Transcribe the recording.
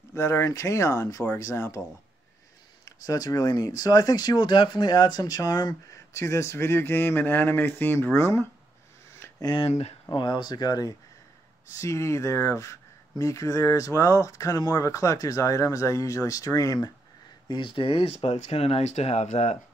that are in Keion, for example. So that's really neat. So I think she will definitely add some charm to this video game and anime themed room. And, oh, I also got a CD there of Miku there as well. It's kind of more of a collector's item as I usually stream these days, but it's kind of nice to have that.